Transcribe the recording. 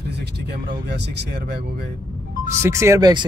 360 camera हो गया, 6 air bag हो गए। 6 एयर बैग।